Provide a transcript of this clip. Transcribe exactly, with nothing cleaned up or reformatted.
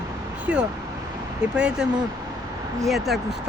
Все. И поэтому я так.